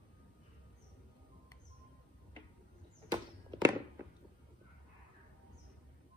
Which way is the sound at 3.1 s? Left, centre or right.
Centre.